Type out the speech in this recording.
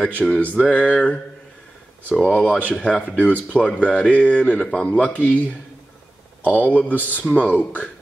Connection is there. So all I should have to do is plug that in, and if I'm lucky, all of the smoke.